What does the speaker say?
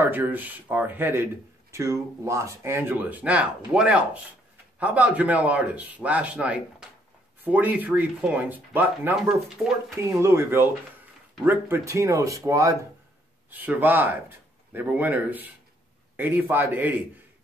Chargers are headed to Los Angeles. Now, what else? How about Jamel Artis? Last night, 43 points, but number 14 Louisville, Rick Pitino's squad survived. They were winners, 85-80.